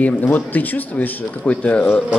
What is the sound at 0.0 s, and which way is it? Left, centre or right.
Speech, left.